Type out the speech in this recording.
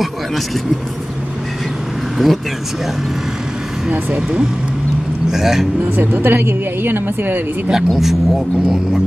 Bueno, es que... ¿Cómo te decía? No sé tú. ¿Eh? No sé tú, tú eres el que vivía ahí, yo nada más iba de visita. La Kung Fu, ¿cómo? No me